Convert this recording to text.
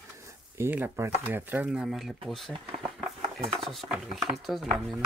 Y la parte de atrás nada más le puse estos colguijitos de la misma.